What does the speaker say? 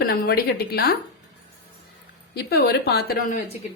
நம்ம வடிகட்டிக்கலாம். இப்போ ஒரு பாத்திரம் ஒன்று வச்சுக்கிட்டு.